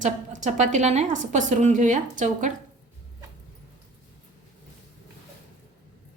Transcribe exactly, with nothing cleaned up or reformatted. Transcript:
चप चपातीला नाही असं पसरून घेऊया चौकट.